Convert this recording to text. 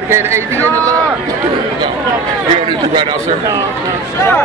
Get AD in the love? No, you don't need to right now, sir.